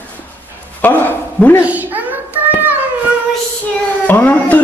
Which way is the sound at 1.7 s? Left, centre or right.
Right.